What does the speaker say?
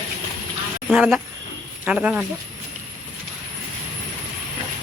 നടന്ന നടന്ന നടന്ന.